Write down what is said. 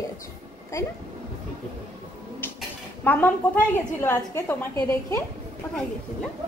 তাই না? মামাম কোথায় গেছিল আজকে তোমাকে রেখে? কোথায় গেছিল?